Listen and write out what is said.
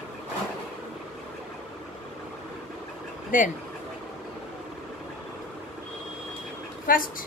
Then first